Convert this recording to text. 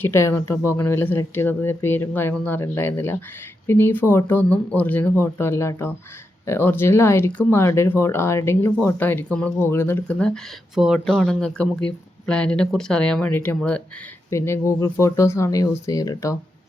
നോക്കിയിട്ടായിരുന്നു കേട്ടോ bougainvillea select ചെയ്തത്. പേരും കാര്യങ്ങളൊന്നും അറിയണ്ടായിരുന്നില്ല. പിന്നെ ഈ ഫോട്ടോ ഒന്നും ഒറിജിനൽ ഫോട്ടോ അല്ല കേട്ടോ. ഒറിജിനൽ ആയിരിക്കും, ആരുടെയെങ്കിലും ഫോട്ടോ ആയിരിക്കും. നമ്മൾ ഗൂഗിളിൽ നിന്ന് എടുക്കുന്ന ഫോട്ടോ ആണ് നിങ്ങൾക്ക് നമുക്ക് ഈ പ്ലാന്റിനെ കുറിച്ച് അറിയാൻ വേണ്ടിയിട്ട് നമ്മൾ പിന്നെ ഗൂഗിൾ ഫോട്ടോസാണ് യൂസ് ചെയ്യൽ കേട്ടോ.